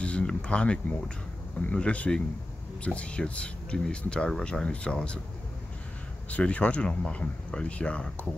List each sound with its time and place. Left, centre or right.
0.0 s speech: centre
6.3 s speech: left